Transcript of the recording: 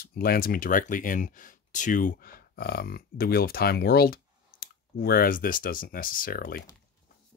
Lands me directly into the Wheel of Time world, whereas this doesn't necessarily.